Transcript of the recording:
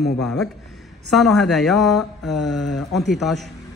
مبارك. صالون هذايا anti-tache.